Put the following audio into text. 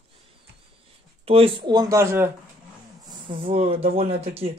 То есть он даже в довольно-таки